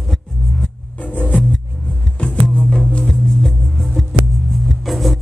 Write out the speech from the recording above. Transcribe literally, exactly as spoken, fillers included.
(no speech)